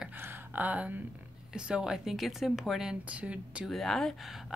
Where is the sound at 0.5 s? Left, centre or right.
Right.